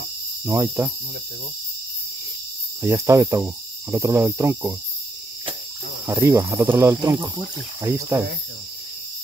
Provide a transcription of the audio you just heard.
No, ahí está. No le pegó. Allá está, Betabo. Al otro lado del tronco. Arriba, al otro lado del tronco. Ahí está.